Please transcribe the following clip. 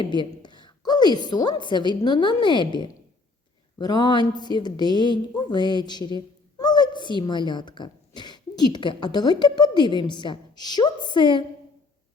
Небі? Коли сонце видно на небі? Вранці, вдень, увечері. Молодці, малятка. Дітки, а давайте подивимося, що це?